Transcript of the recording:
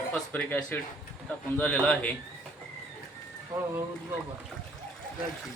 Phosphoric acid टाकून झालेलं आहे. हळूहळू बाबा.